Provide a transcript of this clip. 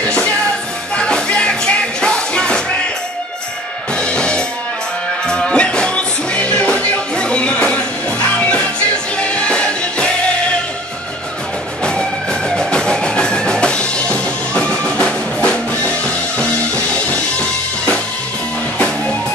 But I can't cross my trail. Well, don't sweep me with your broom, mama. I might just let you down.